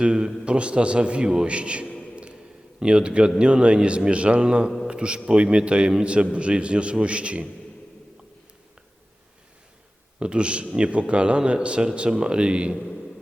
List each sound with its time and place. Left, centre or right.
0.0 s a man's voice: centre
2.1 s a sound: right
2.8 s speech: centre
10.2 s speech: right
12.7 s a man's voice: centre